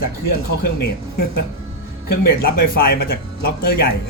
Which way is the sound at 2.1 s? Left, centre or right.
Left.